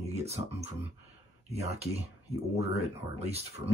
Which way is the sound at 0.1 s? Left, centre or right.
Right.